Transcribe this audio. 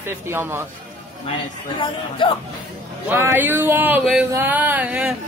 50 almost. Minus like Why you always lying?